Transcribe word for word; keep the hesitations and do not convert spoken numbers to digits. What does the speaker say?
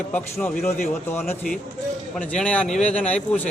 પક્ષનો વિરોધી હોતો નથી, પણ જેણે આ નિવેદન આપ્યું છે.